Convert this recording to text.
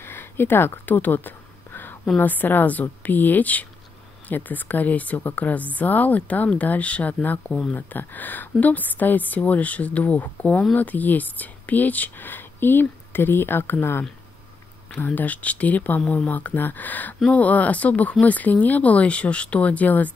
Итак, тут вот у нас сразу печь. Это, скорее всего, как раз зал, и там дальше одна комната. Дом состоит всего лишь из двух комнат. Есть печь и три окна. Даже четыре, по-моему, окна. Ну, особых мыслей не было еще, что делать.